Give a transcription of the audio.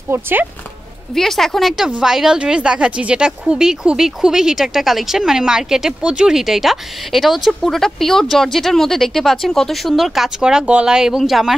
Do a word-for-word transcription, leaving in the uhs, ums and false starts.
পড়ছে। ভিউয়ার্স, এখন একটা ভাইরাল ড্রেস দেখাচ্ছি যেটা খুবই খুবই খুবই হিট একটা কালেকশন, মানে মার্কেটে প্রচুর হিট এটা। এটা হচ্ছে পুরোটা পিওর জর্জেটের মধ্যে, দেখতে পাচ্ছেন কত সুন্দর কাজ করা গলায় এবং জামার।